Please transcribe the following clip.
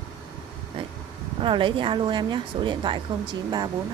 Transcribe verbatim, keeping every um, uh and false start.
Đấy. Bác nào lấy thì alo em nhé, số điện thoại không chín ba bốn.